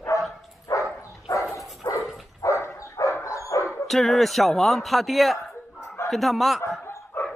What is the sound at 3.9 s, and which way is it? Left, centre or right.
Speech, centre.